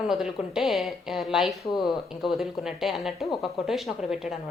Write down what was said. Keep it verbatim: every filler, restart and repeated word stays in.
వదులుకుంటే life ఇంకా వదులుకున్నట్టే అన్నట్టు ఒక కొటేషన్ ఒకటి పెట్టాడు అనమాట.